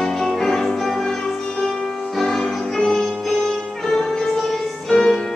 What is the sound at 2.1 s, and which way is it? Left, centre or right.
Music, centre.